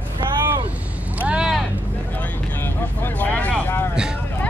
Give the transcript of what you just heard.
Go! Red! There you go.